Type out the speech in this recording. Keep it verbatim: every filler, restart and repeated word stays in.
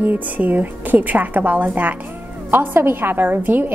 You to keep track of all of that. Also, we have a review.